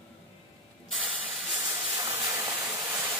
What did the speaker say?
(no speech)